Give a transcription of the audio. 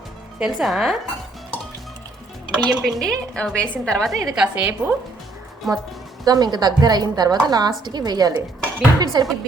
తెలుసా? బియ్యం పిండి వేసిన తర్వాత ఇది కాసేపు మొత్తం ఇంకా దగ్గర అయిన తర్వాత లాస్ట్కి వేయాలి. బియ్యం పిండి సరిపోయి.